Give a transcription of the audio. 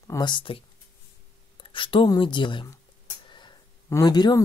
Мосты. Что мы делаем? Мы берем